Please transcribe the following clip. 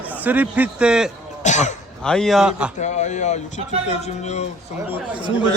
쓰리핏 대 아이야. 아이야 67대 66 승부. 승부.